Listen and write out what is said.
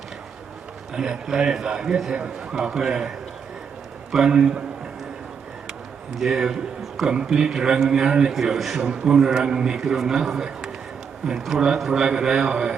અને અત્યારે લાગે છે આપણે પણ જે કમ્પ્લીટ રંગ ના નીકળ્યો, સંપૂર્ણ રંગ નીકળ્યો ના હોય અને થોડા થોડાક રહ્યા હોય.